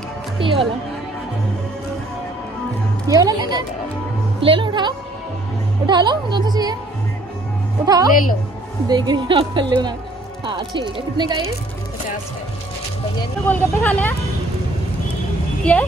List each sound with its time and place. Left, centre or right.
0.4 s speech: centre
3.1 s music: centre
5.9 s a woman's voice: centre
7.8 s speech: centre
8.1 s a woman's voice: left
8.8 s speech: centre
13.2 s speech: centre